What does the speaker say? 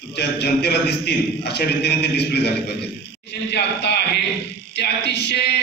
तुमच्या जनतेला दिसतील अशा रीतीने ते डिस्प्ले झाले पाहिजेत. जे आता आहे ते अतिशय.